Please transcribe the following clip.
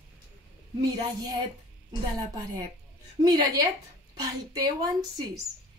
Mirallet de la paret, mirallet pel teu encís.